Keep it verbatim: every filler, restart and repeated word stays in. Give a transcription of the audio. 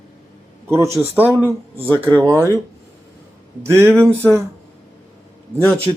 Коротше, ставлю, закриваю, дивимося. Дня.